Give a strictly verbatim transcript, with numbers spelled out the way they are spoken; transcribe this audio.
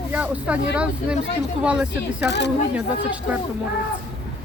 Я останній раз з ним спілкувалася десятого грудня двадцять четвертому році.